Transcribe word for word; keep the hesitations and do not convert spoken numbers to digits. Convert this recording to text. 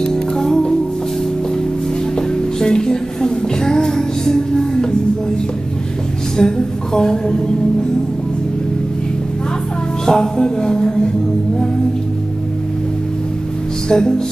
Go drinking from a cast iron blade instead of cold milk. Softened our light instead of.